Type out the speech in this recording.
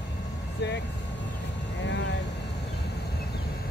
6, and.